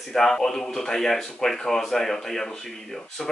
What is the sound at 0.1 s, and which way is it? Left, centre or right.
A man's voice, centre.